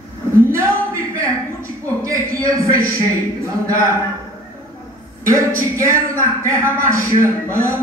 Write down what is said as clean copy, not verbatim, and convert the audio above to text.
Não me pergunte por que que eu fechei. Mandar. Eu te quero na terra marchando.